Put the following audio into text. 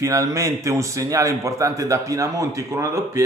Finalmente un segnale importante da Pinamonti con una doppietta.